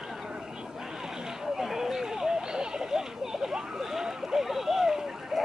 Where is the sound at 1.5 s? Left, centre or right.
Centre.